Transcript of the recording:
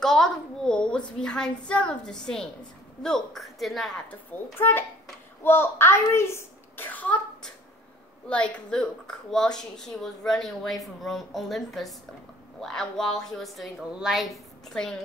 God of War was behind some of the scenes. Luke did not have the full credit. Well, Ares caught like Luke while he was running away from Rome Olympus while he was doing the life playing.